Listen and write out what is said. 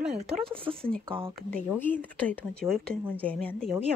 몰라, 여기 떨어졌었으니까. 근데 여기 붙어있던 건지 여기 붙어있는 건지 애매한데 여기.